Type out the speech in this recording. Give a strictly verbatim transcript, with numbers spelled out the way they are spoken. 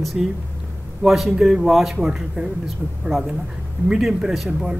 Washing के लिए wash water का निस्बत बढ़ा देना। Medium pressure.